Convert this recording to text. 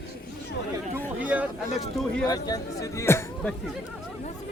Two here and next two here. I can sit here. That's it.